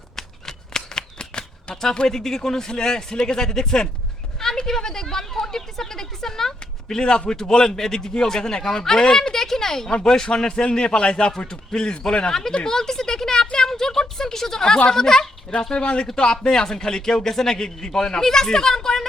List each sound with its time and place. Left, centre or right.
0.2 s shuffling cards: centre
1.8 s a woman's voice: centre
9.9 s speech: left
12.6 s a sound: centre
13.7 s a woman's voice: centre
15.7 s a woman's voice: left